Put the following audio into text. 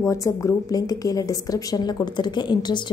WhatsApp group link கீழே டிஸ்கிரிப்ஷனில் கொடுத்துருக்கேன். இன்ட்ரெஸ்ட்.